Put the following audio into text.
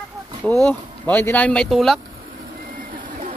Oo, baka hindi namin maitulak.